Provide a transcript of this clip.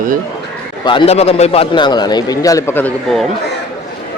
இப்போ அந்த பக்கம் போய் பார்த்துனாங்க தானே, இப்போ இங்காலி பக்கத்துக்கு போவோம்.